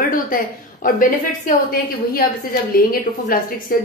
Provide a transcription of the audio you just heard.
होता है। और बेनिफिट्स क्या होते हैं कि वही आप इसे जब लेंगे ट्रोफोब्लास्टिक सेल।